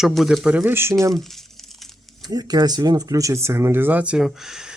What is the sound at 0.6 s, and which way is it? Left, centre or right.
Speech, right.